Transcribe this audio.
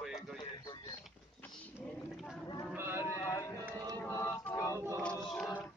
Twojego Jezus. Maryjo, Matko Boża.